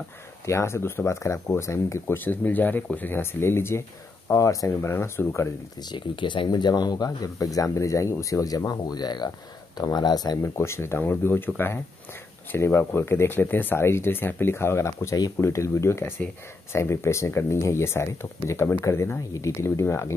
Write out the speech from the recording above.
तो यहाँ से दोस्तों बात करें आपको असाइनमेंट के क्वेश्चंस मिल जा रहे हैं, क्वेश्चन यहाँ से ले लीजिए और असाइनमेंट बनाना शुरू कर दीजिए, क्योंकि असाइनमेंट जमा होगा जब आप एग्जाम देने जाएंगे उसी वक्त जमा हो जाएगा। तो हमारा assignment question download भी हो चुका है। चलिए एक बार खोल के देख लेते हैं, सारे डिटेल्स यहाँ पे लिखा हुआ। अगर आपको चाहिए पूरी डिटेल वीडियो कैसे असाइनमेंट प्रिपरेशन करनी है ये सारे, तो मुझे कमेंट कर देना। ये डिटेल वीडियो मैं अगले।